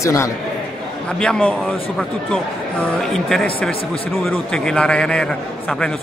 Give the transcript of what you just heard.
Abbiamo soprattutto interesse verso queste nuove rotte che la Ryanair sta aprendo.